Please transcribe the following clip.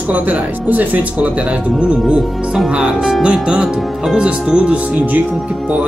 Colaterais. Os efeitos colaterais do mulungu são raros. No entanto, alguns estudos indicam que